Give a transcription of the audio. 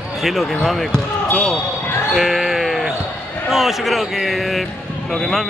¿Qué es lo que más me costó? No, yo creo que lo que más